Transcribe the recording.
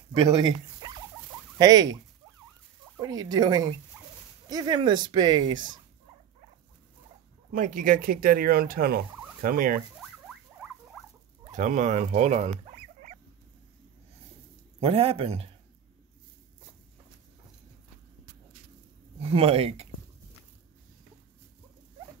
Billy. Hey! What are you doing? Give him the space. Mike, you got kicked out of your own tunnel. Come here. Come on, hold on. What happened? Mike.